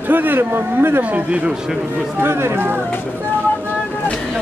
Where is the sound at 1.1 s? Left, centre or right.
Right.